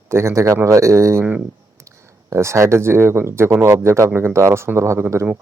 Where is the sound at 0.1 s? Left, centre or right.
Right.